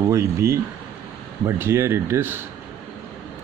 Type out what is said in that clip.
YB, but here it is.